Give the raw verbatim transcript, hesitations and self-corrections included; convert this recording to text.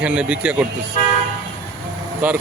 এখানে বিক্রিয়া করতেছে। তার।